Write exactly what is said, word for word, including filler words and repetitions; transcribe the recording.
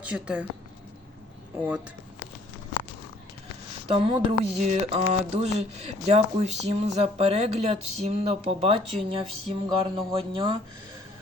Бачите? От. Тому, друзі, а, дуже дякую всім за перегляд, всім до побачення, всім гарного дня.